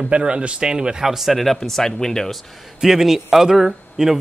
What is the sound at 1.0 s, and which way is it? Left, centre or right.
Speech, centre.